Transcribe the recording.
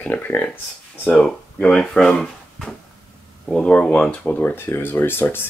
Appearance. So going from World War I to World War II is where you start to